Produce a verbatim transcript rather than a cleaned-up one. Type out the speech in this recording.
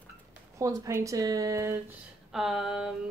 Horns are painted. Um,